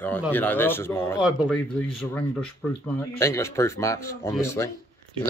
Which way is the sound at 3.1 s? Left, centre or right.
Centre.